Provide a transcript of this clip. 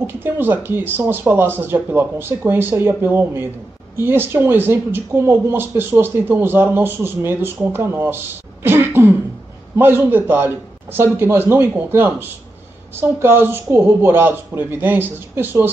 O que temos aqui são as falácias de apelo à consequência e apelo ao medo. E este é um exemplo de como algumas pessoas tentam usar nossos medos contra nós. Mais um detalhe, sabe o que nós não encontramos? São casos corroborados por evidências de pessoas